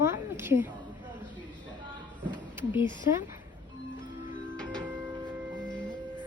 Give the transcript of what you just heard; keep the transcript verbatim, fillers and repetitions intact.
Var mı ki? Bilsem.